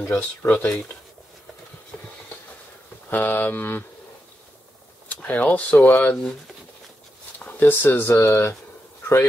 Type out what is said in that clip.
Just rotate. I also add, this is a